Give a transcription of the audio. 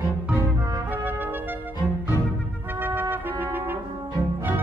(no speech)